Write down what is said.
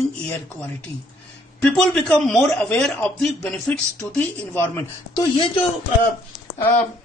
Air quality. People become more aware of the benefits to the environment. तो ये जो